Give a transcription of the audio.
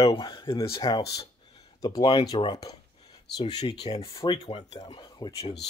In this house, the blinds are up so she can frequent them, which is